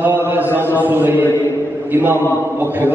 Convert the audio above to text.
Ve Zamm-ı Sure'yi imam okuyor.